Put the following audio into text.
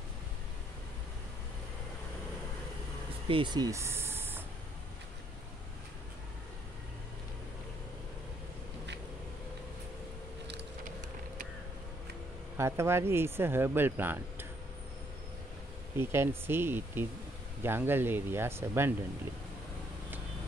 Species. Shatavari is a herbal plant. We can see it in jungle areas abundantly.